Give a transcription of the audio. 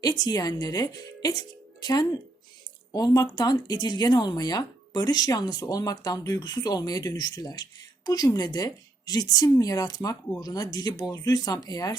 Et yiyenlere, etken olmaktan edilgen olmaya, barış yanlısı olmaktan duygusuz olmaya dönüştüler. Bu cümlede ritim yaratmak uğruna dili bozduysam eğer.